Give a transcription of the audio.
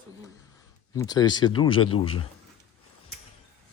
Ну, це якщо дуже-дуже.